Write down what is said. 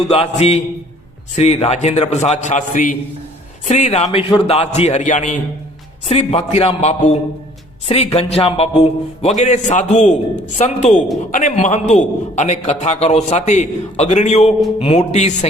દાસજી, શ્રી રાજેન્દ્ર પ્રસાદ શાસ્ત્રી, શ્રી રામેશ્વર દાસજી હરિયાણી, શ્રી ભક્તિરામ બાપુ, શ્રી ઘનશ્યામ બાપુ વગેરે સાધુઓ, સંતો અને મહંતો અને કથાકારો સાથે અગ્રણીઓ મોટી.